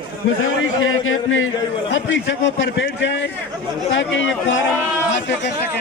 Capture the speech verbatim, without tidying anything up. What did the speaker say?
गुजारिश है कि अपने अपनी जगहों पर बैठ जाए ताकि ये फार्म हासिल कर सके।